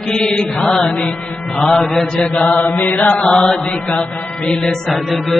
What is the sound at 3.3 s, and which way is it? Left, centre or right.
Mantra, centre.